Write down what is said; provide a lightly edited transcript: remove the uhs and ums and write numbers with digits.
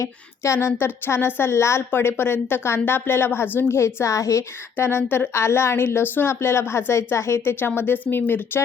त्यानंतर छान असा लाल पडेपर्यंत कांदा आपल्याला भाजून घ्यायचा आहे. त्यानंतर आलं आणि लसूण आपल्याला भाजायचं आहे. त्याच्यामध्येच मी मिरच्या.